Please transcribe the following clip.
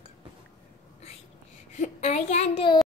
I can do.